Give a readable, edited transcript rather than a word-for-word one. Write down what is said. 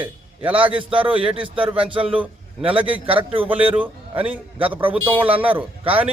ఎలాగిస్తారు, ఏటిస్తారు పెన్షన్లు, నెలకి కరెక్ట్ ఇవ్వలేరు అని గత ప్రభుత్వం వాళ్ళు అన్నారు. కానీ